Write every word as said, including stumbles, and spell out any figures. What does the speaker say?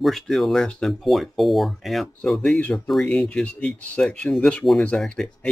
We're still less than point four amps. So these are three inches each section. This one is actually